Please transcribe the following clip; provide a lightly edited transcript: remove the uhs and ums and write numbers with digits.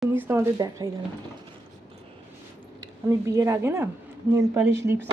জিনিস তোমাদের দেখাই গেল। আমি বিয়ের আগে না nail polish, lips.